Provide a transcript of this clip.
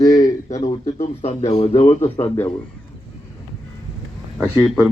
त्यांना उच्चतम स्थान द्यावं, जवळचं स्थान द्यावं अशी.